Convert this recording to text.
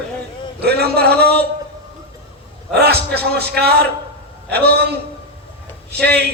2 নম্বর হলো রাষ্ট্র সংস্কার এবং সেই।